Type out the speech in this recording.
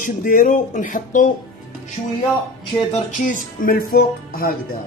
نديرو؟ نحطو شوية cheddar cheese من الفوق هكذا.